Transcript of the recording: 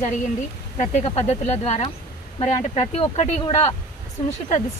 జరిగింది ప్రత్యేక పద్ధతుల ద్వారా. మరి అంటే ప్రతి ఒక్కటి కూడా సునిశ్చిత.